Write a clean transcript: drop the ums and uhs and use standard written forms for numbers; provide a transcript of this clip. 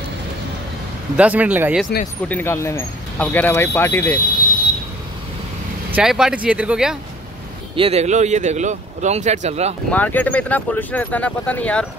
10 minute लगाई है इसने स्कूटी निकालने में। अब कह रहा है भाई पार्टी दे, चाय पार्टी चाहिए तेरे को क्या? ये देख लो, ये देख लो, रॉन्ग साइड चल रहा। मार्केट में इतना पोल्यूशन रहता है ना, पता नहीं यार।